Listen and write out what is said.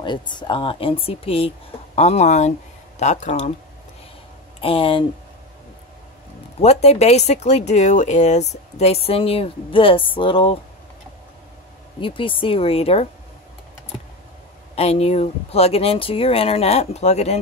It's ncponline.com. And what they basically do is they send you this little UPC reader, and you plug it into your internet and plug it